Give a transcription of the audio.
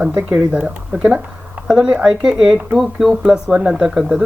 ಅಂತ ಕೇಳಿದ್ದಾರೆ, ಓಕೆನಾ? ಅದರಲ್ಲಿ ಆಯ್ಕೆ A 2q + 1 ಅಂತಕ್ಕಂಥದ್ದು.